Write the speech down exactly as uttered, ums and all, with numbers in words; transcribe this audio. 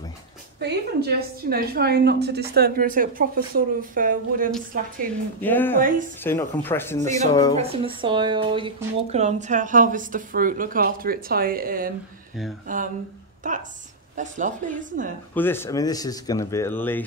But even just, you know, trying not to disturb your proper sort of uh, wooden slatting yeah. walkways. So you're not compressing the soil. so you're not compressing the soil. You can walk along, harvest the fruit, look after it, tie it in. Yeah. Um, that's that's lovely, isn't it? Well, this, I mean, this is going to be at least.